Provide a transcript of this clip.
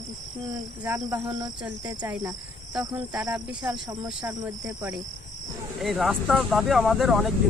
যানবাহনও চলতে চায় না, তখন তারা বিশাল সমস্যার মধ্যে পড়ে। এই রাস্তার দাবি আমাদের অনেক দিন।